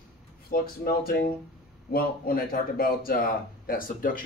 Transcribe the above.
Flux melting, well, when I talked about that subduction